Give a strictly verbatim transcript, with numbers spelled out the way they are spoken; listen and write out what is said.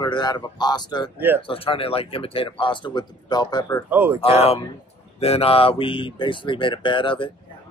To that of a pasta. Yeah. So I was trying to like imitate a pasta with the bell pepper. Holy cow. Um, then uh, we basically made a bed of it.